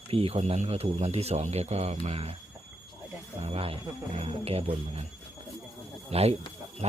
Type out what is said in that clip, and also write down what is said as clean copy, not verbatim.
พี่คนนั้นก็ถูกรางวัลที่สองแกก็มาไหว้มาแก้บนเหมือนกัน หลาย